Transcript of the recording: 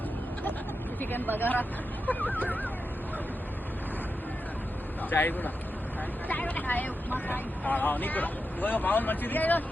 Chicken bagara. చాయ్ కూడా. చాయ్, ఉప్మా చాయ్. నీకు కూడా. ఇగో మామూలు మంచిది.